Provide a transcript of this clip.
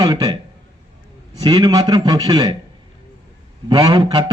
ఒకటే, సీను మాత్రం పక్షులే. కట్ట.